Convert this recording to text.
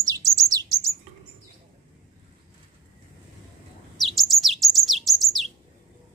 (no speech)